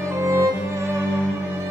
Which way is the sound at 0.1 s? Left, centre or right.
Right.